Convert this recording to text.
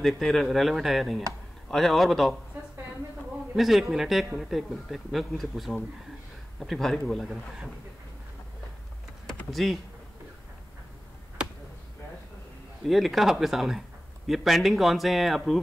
देखते हैं रेलेवेंट है या नहीं है। अच्छा और बताओ। मिस एक मिनट एक मिनट एक मिनट एक मिनट, मैं तुमसे पूछ रहा हूँ, अपनी बारी पे बोला करें जी। ये लिखा आपके सामने, ये पेंडिंग कौन से हैं, अप्रूव।